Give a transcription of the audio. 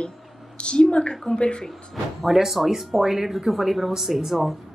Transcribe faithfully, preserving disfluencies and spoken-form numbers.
Que macacão perfeito. Olha só, spoiler do que eu falei pra vocês, ó.